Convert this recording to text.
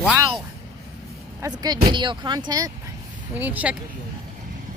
Wow. That's good video content. We need to check.